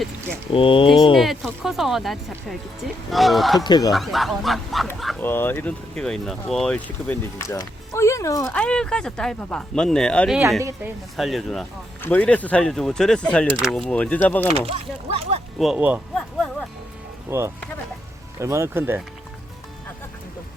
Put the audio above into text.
줄게. 오. 대신에 더 커서 나한테 잡혀야겠지? 오, 턱해가. 어, 나 와, 이런 턱해가 있나? 와, 이 시크밴디 진짜. 어, 얘는 알 가졌다. 알 봐봐. 맞네, 알이 있네. 얘 안 되겠다, 얘는. 살려주나. 어. 뭐 이래서 살려주고 저래서 살려주고 뭐 언제 잡아가노? 와, 와, 와, 와. 와. 잡았다. 얼마나 큰데? 아까 큰 거.